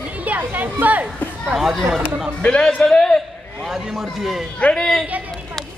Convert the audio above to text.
माझी मर्जी ना. Village ready. माझी मर्जी आहे. रेडी.